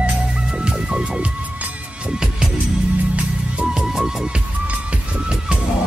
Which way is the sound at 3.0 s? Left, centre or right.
Right.